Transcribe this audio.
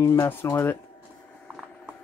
Messing with it.